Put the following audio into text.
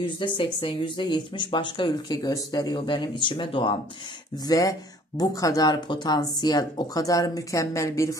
%80, %70 başka ülke gösteriyor benim içime doğan. Ve bu kadar potansiyel, o kadar mükemmel bir